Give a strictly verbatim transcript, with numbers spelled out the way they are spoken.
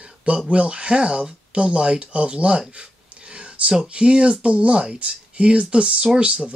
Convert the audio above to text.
but will have the light of life. So he is the light, he is the source of